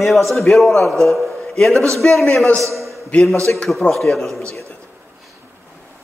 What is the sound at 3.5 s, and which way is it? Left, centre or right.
Speech, left.